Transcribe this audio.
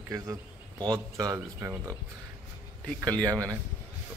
बहुत ज़्यादा इसमें मतलब ठीक कर लिया है मैंने। तो।